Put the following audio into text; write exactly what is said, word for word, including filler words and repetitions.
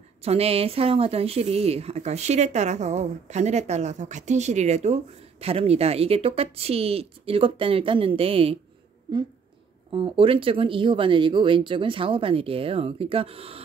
전에 사용하던 실이, 아까 실에 따라서 바늘에 따라서 같은 실이라도 다릅니다. 이게 똑같이 일곱 단을 떴는데, 음? 어, 오른쪽은 이 호 바늘이고 왼쪽은 사 호 바늘이에요. 그러니까.